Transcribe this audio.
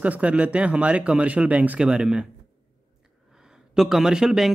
Discuss कर लेते हैं हमारे कमर्शियल बैंक्स के बारे में। तो कमर्शियल बैंक।